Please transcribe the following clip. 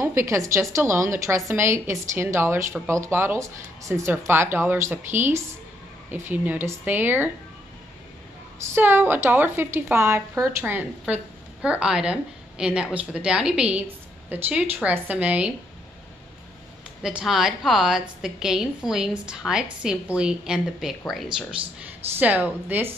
Because just alone the Tresemme is $10 for both bottles, since they're $5 a piece, if you notice there. So $1.55 per item, and that was for the Downy Beads, the two Tresemme, the Tide Pods, the Gain Flings, Tide Simply, and the Bic Razors. So this